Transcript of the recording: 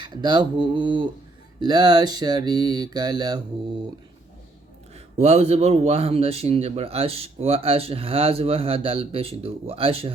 ওয়াহদাহু লা শারীকা লাহু। ওয়াও জবর ওয়া, হামজা শিন জবর আশ, ওয়া আশ, হা জবর হা, দাল পেশ দু, ওয়া।